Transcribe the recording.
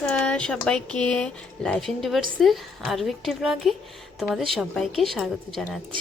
সবাইকে life in ডিভার্সের আরও একটি ব্লগে তোমাদের সবাইকে স্বাগত জানাচ্ছি।